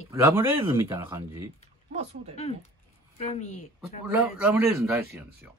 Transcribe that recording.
ラムレーズンみたいな感じ。まあそうだよね。ラムレーズン大好きなんですよ。